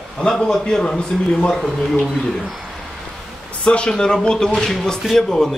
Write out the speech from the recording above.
Она была первая, мы с Эмилией Марковной ее увидели. Сашины работы очень востребованы.